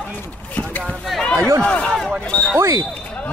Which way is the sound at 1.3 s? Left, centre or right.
Right.